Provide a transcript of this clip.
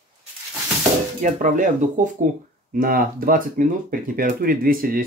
И отправляю в духовку на 20 минут при температуре 210